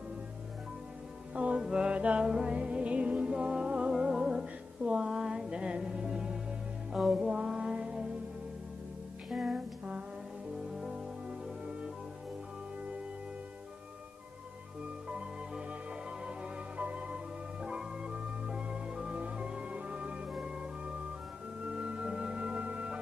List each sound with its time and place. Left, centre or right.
1.3 s music: right
9.3 s music: centre
10.7 s music: centre
15.0 s music: centre